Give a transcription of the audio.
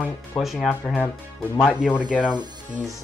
Pushing after him. We might be able to get him. He's